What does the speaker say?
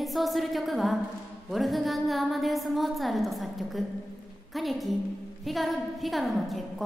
演奏する曲はウォルフガング・アマデウス・モーツァルト作曲、歌劇「フィガロの結婚」。